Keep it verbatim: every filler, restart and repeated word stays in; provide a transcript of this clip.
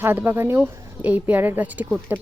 ছাদ বাগানেও এই পেয়ারার গাছটি করতে।